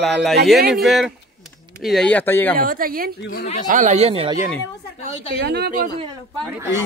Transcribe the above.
La Jennifer. Y de ahí hasta llegamos. ¿La otra Jenny? Ah, la Jenny, la Jenny. Que yo no me puedo subir a los palos.